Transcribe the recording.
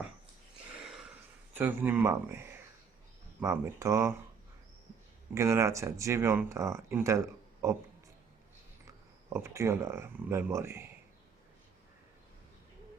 Co w nim mamy? Mamy to. Generacja dziewiąta, Intel Optional Memory.